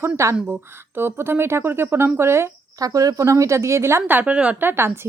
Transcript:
এখন টানবো। তো প্রথমেই ঠাকুরকে প্রণাম করে ঠাকুরের প্রণামীটা দিয়ে দিলাম, তারপরে রথটা টানছি।